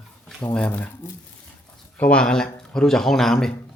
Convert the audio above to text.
โรงแรมอะนะ ก็ว่างั้นแหละเพราะดูจากห้องน้ำดิ